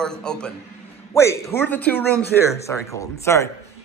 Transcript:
Doors open. Wait, who are the two rooms here? Sorry, Colton. Sorry.